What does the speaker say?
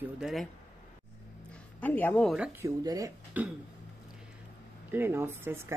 Chiudere. Andiamo ora a chiudere le nostre.